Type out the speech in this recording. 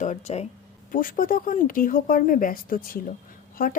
দরজায়। পুষ্প তখন গৃহকর্মে ব্যস্ত ছিল। হঠাৎ।